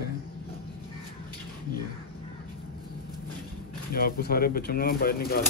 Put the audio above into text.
ये आपको सारे बच्चों को ना बाहर निकाल।